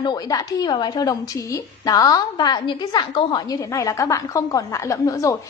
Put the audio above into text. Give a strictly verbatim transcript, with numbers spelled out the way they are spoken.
Nội đã thi vào bài thơ Đồng Chí. Đó, và những cái dạng câu hỏi như thế này là các bạn không còn lạ lẫm nữa rồi.